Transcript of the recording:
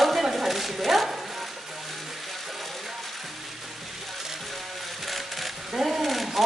가운데 먼저 봐주시고요. 네.